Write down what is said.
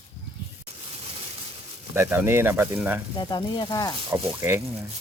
ได้เท่านี้นะป้าตินนะ ได้ตอนนี้อะค่ะ เอาพวกแกงนะ